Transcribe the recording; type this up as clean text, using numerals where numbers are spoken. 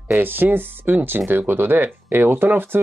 新運賃ということで、大人普通